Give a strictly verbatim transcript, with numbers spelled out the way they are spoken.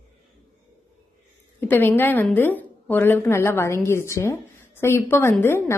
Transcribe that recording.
இப்போ வெங்காயம் வந்து ஓரளவுக்கு நல்லா வதங்கிருச்சு. ஸோ இப்போ வந்து நம்ம